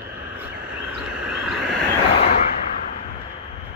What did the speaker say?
(no speech)